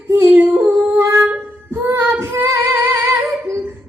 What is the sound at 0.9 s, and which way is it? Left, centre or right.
Music, right.